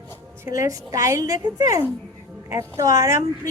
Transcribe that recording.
ছেলের স্টাইল দেখেছেন, এত আরাম।